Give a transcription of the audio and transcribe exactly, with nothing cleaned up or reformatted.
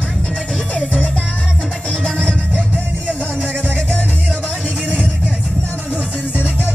ஆண்டிப்பட்டி சிலு சிலுக்க அரசம்பட்டி கம கம. தேனியெல்லாம் தக தகக்க வீரபாண்டி கிருகிருக்க சின்னமனூர் சிறு சிறுக்க.